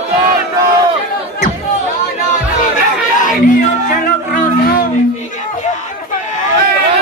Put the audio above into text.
Io ce l'ho.